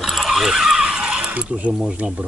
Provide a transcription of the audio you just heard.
Вот. Тут уже можно брать.